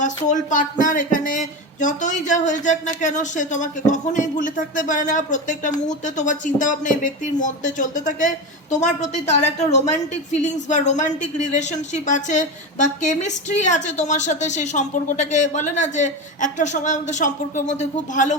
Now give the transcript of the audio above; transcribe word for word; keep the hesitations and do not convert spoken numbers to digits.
Soul partner এখানে যতই যা হয়ে যাক না কেন, সে তোমাকে কখনোই ভুলে থাকতে পারে না। প্রত্যেকটা মুহূর্তে তোমার চিন্তাভাবনা এই ব্যক্তির মধ্যে চলতে থাকে। তোমার প্রতি তার একটা রোমান্টিক ফিলিংস বা রোমান্টিক রিলেশনশিপ আছে বা কেমিস্ট্রি আছে তোমার সাথে। সেই সম্পর্কটাকে বলে না যে একটা সময় আমাদের সম্পর্কের মধ্যে খুব ভালো।